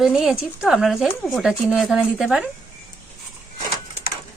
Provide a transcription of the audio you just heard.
নিয়েছি, তো আপনারা চাইলে গোটা চিনিও এখানে দিতে পারেন।